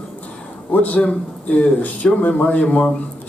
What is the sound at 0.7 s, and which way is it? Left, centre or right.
Speech, left.